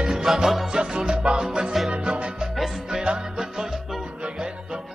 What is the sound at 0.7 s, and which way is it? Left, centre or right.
Music, right.